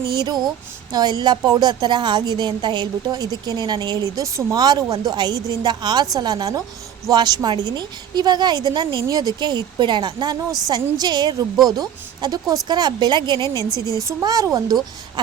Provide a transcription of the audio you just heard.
ನೀರು ಎಲ್ಲ ಪೌಡರ್ ಥರ ಆಗಿದೆ ಅಂತ ಹೇಳ್ಬಿಟ್ಟು ಇದಕ್ಕೇ ನಾನು ಹೇಳಿದ್ದು. ಸುಮಾರು ಒಂದು 5ರಿಂದ 6 ಸಲ ನಾನು ವಾಶ್ ಮಾಡಿದ್ದೀನಿ. ಇವಾಗ ಇದನ್ನು ನೆನೆಯೋದಕ್ಕೆ ಇಟ್ಬಿಡೋಣ. ನಾನು ಸಂಜೆ ರುಬ್ಬೋದು, ಅದಕ್ಕೋಸ್ಕರ ಬೆಳಗ್ಗೆನೇ ನೆನೆಸಿದ್ದೀನಿ. ಸುಮಾರು ಒಂದು